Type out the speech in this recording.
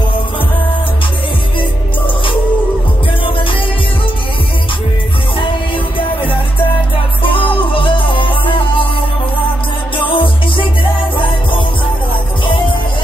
My baby, girl, I'ma let you get crazy. Hey, you got me like that, ooh, And shake that ass like boom, like a.